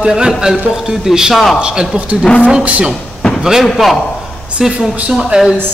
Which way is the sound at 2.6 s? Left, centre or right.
Right.